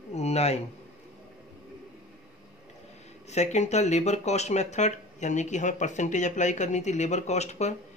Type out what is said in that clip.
9। Second था labour cost method, यानी कि हमें परसेंटेज अप्लाई करनी थी लेबर कॉस्ट पर।